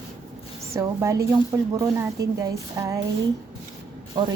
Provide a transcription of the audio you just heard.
So, bali yung pulburo natin guys ay